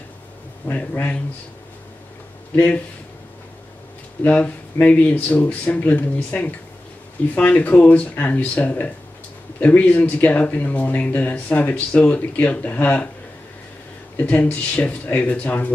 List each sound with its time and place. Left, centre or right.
0.7 s speech: centre
2.5 s speech: centre
4.2 s speech: centre
14.1 s speech: centre